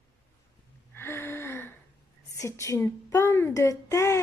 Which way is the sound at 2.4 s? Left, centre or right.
Centre.